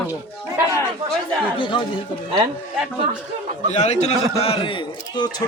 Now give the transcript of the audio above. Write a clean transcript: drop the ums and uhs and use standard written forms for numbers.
হ্যাঁ। আরেকজন আছে তার তো।